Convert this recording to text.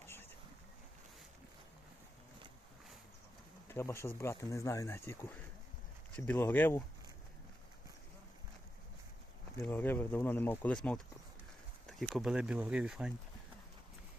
Треба щось брати, не знаю навіть яку. Чи білогриву. Білогривих давно не мав. Колись мав такі кобили білогриві файні.